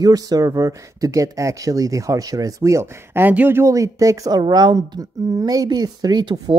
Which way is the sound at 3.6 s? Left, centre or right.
Right.